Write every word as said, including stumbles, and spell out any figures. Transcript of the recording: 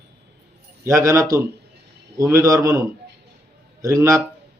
या गणातून उमेदवार म्हणून रिंगणात.